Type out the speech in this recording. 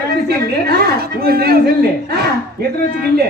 చెల్లి, నువ్వు నేను చెల్లి, ఇద్దరు వచ్చి గిల్లి.